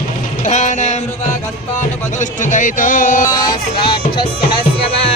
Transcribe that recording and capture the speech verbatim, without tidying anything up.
ప్రతిష్ఠితైతో. సహస్రమా.